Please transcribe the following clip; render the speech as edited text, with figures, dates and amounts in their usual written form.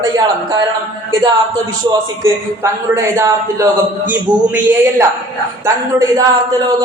അടയാളം. കാരണം യഥാർത്ഥ വിശ്വാസിക്ക് തങ്ങളുടെ യഥാർത്ഥ ലോകം ഈ ഭൂമിയെയല്ല, തങ്ങളുടെ യഥാർത്ഥ ലോകം.